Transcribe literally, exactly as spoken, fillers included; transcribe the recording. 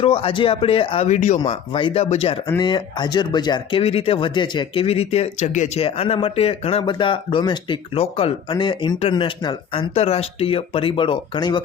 મિત્રો, આજે આપણે આ વિડીયોમાં વાયદા બજાર અને હાજર બજાર કેવી રીતે વધે છે, કેવી રીતે જગે છે, આના માટે ઘણા બધા ડોમેસ્ટિક, લોકલ અને ઇન્ટરનેશનલ, આંતરરાષ્ટ્રીય પરિબળો ઘણી વખત.